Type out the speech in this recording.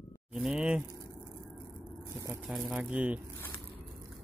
Ini kita cari lagi.